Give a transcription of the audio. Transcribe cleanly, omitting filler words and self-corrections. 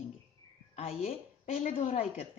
आइए पहले दोहराई करते हैं।